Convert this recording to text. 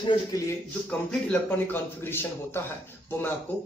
के लिए जो complete electronic configuration होता है वो मैं आपको